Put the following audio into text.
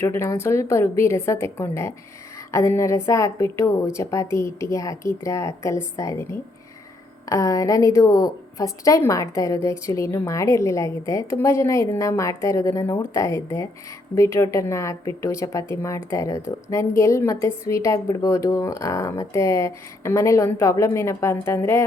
ಬೀಟ್ರೂಟನ್ನ ಒಂದು ಸ್ವಲ್ಪ ರುಬ್ಬಿ ರಸ ತೆಕ್ಕೊಂಡೆ. ಅದನ್ನು ರಸ ಹಾಕಿಬಿಟ್ಟು ಚಪಾತಿ ಹಿಟ್ಟಿಗೆ ಹಾಕಿ ಈ ಥರ ಕಲಿಸ್ತಾ ಇದ್ದೀನಿ. ನಾನಿದು ಫಸ್ಟ್ ಟೈಮ್ ಮಾಡ್ತಾ ಇರೋದು ಆ್ಯಕ್ಚುಲಿ, ಇನ್ನೂ ಮಾಡಿರಲಿಲ್ಲ ಆಗಿದೆ. ತುಂಬ ಜನ ಇದನ್ನು ಮಾಡ್ತಾ ಇರೋದನ್ನು ನೋಡ್ತಾ ಇದ್ದೆ, ಬೀಟ್ರೋಟನ್ನು ಹಾಕ್ಬಿಟ್ಟು ಚಪಾತಿ ಮಾಡ್ತಾ ಇರೋದು. ನನಗೆ ಎಲ್ಲಿ ಮತ್ತೆ ಸ್ವೀಟ್ ಆಗಿಬಿಡ್ಬೋದು. ಮತ್ತು ನಮ್ಮ ಮನೇಲಿ ಒಂದು ಪ್ರಾಬ್ಲಮ್ ಏನಪ್ಪ ಅಂತಂದರೆ.